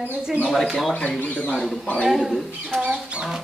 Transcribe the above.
വരയ്ക്കാനുള്ള കഴിവുണ്ടെന്ന് ആരോടും പറയരുത്.